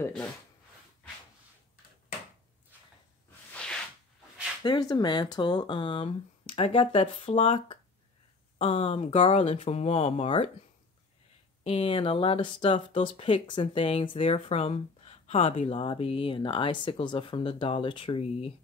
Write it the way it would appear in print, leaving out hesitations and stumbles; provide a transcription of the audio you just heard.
There's the mantle. I got that flock garland from Walmart. And a lot of stuff, those picks and things, they're from Hobby Lobby, and the icicles are from the Dollar Tree.